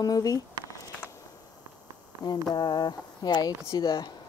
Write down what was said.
Movie. And yeah, you can see the